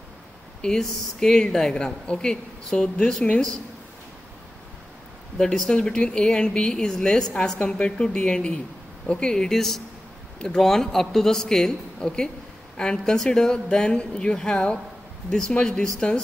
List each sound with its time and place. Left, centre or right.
0.6 s speech: centre
5.4 s speech: centre